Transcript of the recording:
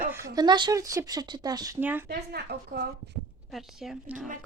Oko. To na shortcie przeczytasz, nie? Teraz na oko. Patrzcie. Na